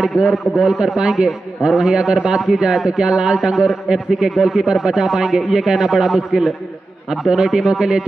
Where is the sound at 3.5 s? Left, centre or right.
Centre.